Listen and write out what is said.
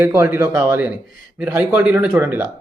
ఏ క్వాలిటీలో కావాలి అని. మీరు హై క్వాలిటీలోనే చూడండి ఇలా.